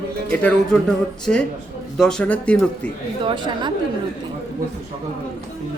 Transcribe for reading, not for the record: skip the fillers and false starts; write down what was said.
এটার ওজনটা হচ্ছে 10 আনা 3 রত্তি। 10 আনা 3 রতি।